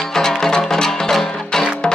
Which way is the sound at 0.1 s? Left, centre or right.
Centre.